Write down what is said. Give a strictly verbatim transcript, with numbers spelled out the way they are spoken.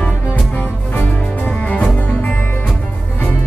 (no speech)